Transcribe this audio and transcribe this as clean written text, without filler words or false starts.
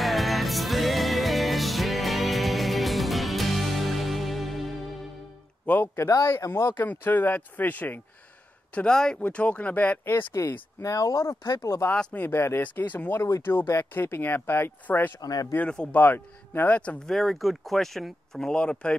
That's Fishing. Well, g'day and welcome to That's Fishing. Today we're talking about eskies. Now, a lot of people have asked me about eskies and what do we do about keeping our bait fresh on our beautiful boat. Now, that's a very good question from a lot of people.